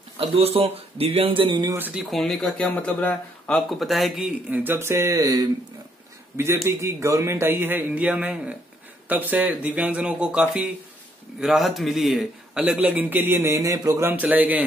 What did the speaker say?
अब दोस्तों दिव्यांगजन यूनिवर्सिटी खोलने का क्या मतलब रहा है, आपको पता है कि जब से बीजेपी की गवर्नमेंट आई है इंडिया में, तब से दिव्यांगजनों को काफी राहत मिली है। अलग अलग इनके लिए नए नए प्रोग्राम चलाए गए।